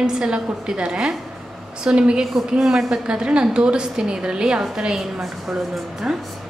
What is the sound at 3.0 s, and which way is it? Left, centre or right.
A woman's voice, right.